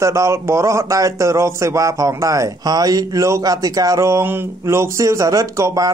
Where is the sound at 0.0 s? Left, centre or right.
Right.